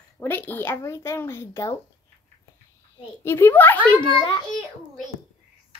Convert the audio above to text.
Would it eat everything like a goat? Wait. Do people actually do that? Eat leaves.